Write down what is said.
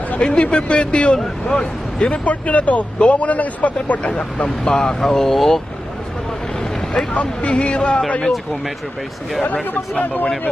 Eh, hindi pa pwede yun. I-report nyo na to. Gawa mo na ng spot report. Anak ng baka, oo. Ay, pambihira kayo. They're meant to call Metrobase and get a reference number whenever.